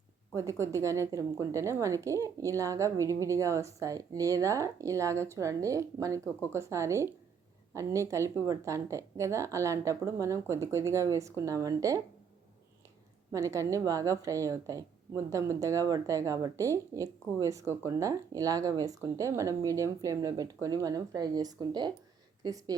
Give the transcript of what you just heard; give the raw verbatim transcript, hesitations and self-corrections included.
కొద్ది కొద్దిగానే తురుముకుంటేనే మనకి ఇలాగ విడివిడిగా వస్తాయి. లేదా ఇలాగ చూడండి, మనకి ఒక్కొక్కసారి అన్నీ కలిపి పడతా ఉంటాయి కదా, అలాంటప్పుడు మనం కొద్ది కొద్దిగా వేసుకున్నామంటే మనకన్నీ బాగా ఫ్రై అవుతాయి. ముద్ద ముద్దగా పడతాయి కాబట్టి ఎక్కువ వేసుకోకుండా ఇలాగ వేసుకుంటే మనం మీడియం ఫ్లేమ్లో పెట్టుకొని మనం ఫ్రై చేసుకుంటే క్రిస్పీ.